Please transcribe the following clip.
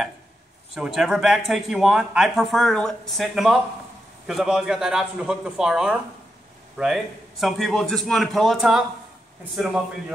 So whichever back take you want, I prefer sitting them up because I've always got that option to hook the far arm, right? Some people just want a pillow top and sit them up in your